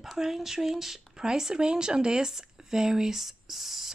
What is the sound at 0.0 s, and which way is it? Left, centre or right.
Speech, centre.